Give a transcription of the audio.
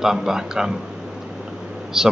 Tambahkan.